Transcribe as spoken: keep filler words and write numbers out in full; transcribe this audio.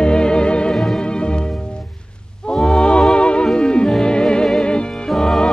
Onnekkaan.